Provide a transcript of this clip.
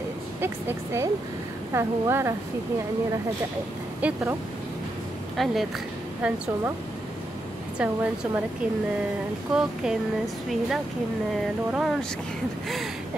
XXL. ها هو راه فيه، يعني راه هذا ايترو un litre. ها نتوما حتى هو، نتوما راه كاين الكوك، كاين السويهله، كاين l'orange، كاين.